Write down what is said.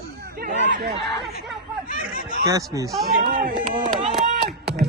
Catch miss.